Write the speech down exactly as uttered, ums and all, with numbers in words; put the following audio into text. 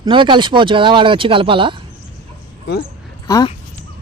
నువ్వే కలిసిపోవచ్చు కదా, వాడు వచ్చి కలపాలా? ఆ? ఆ?